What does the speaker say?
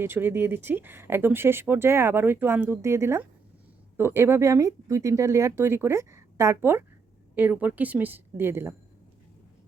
ছড়িয়ে দিয়ে দিচ্ছি। একদম শেষ পর্যায়ে আবারও একটু আমদুধ দিয়ে দিলাম। তো এভাবে আমি 2-3টা লেয়ার তৈরি করে তারপর এর উপর কিশমিশ দিয়ে দিলাম।